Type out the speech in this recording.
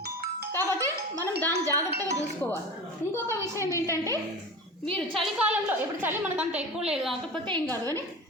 కాబట్టి మనం దాన్ని జాగ్రత్తగా చూసుకోవాలి. ఇంకొక విషయం ఏంటంటే, మీరు చలికాలంలో, ఇప్పుడు చలి మనకు అంత ఎక్కువ లేదు కాకపోతే ఏం కాదు, కానీ.